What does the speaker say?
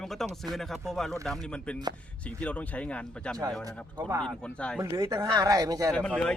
มันก็ต้องซื้อนะครับ เพราะว่ารถดำนี่มันเป็นสิ่งที่เราต้องใช้งานประจำอยู่แล้วนะครับ เพราะว่า ขนดินขนทราย มันเหลืออีกตั้ง5 ไร่ไม่ใช่เหรอ แต่มันเหลือ